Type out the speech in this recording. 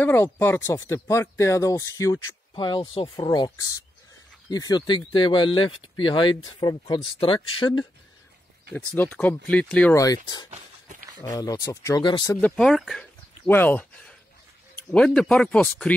Several parts of the park there are those huge piles of rocks. If you think they were left behind from construction, it's not completely right. Lots of joggers in the park. Well, when the park was created,